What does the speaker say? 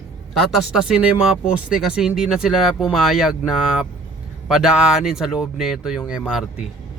Tatastasin na yung mga poste kasi hindi na sila pumayag na padaanin sa loob nito yung MRT.